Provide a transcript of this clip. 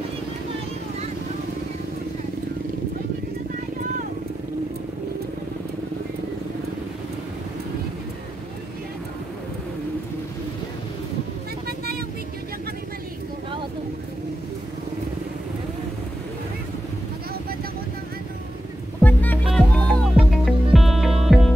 Saan ba tayong video? Diyan kami maligo. Oo, to. Mag-aubad ako ng ano. Ubad namin ako!